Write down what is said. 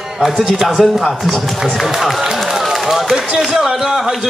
啊，自己掌声哈，自己掌声哈。啊，那接下来呢，还有。